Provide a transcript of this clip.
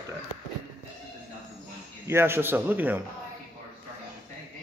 That? You ask yourself, look at him.